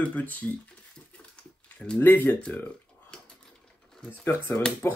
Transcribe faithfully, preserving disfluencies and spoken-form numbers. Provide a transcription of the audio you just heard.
Le petit Léviator. J'espère que ça va nous porter.